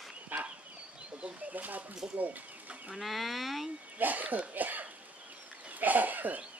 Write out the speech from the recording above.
តោះកុំមកពីពិភពលោក អូនហើយ។